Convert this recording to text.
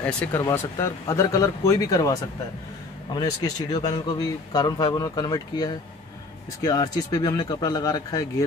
ऐसे करवा सकता है और अदर कलर कोई भी करवा सकता है। हमने इसके स्टूडियो पैनल को भी कार्बन फाइबर में कन्वर्ट किया है। इसके आर्चिस पे भी हमने कपड़ा लगा रखा है, गियर।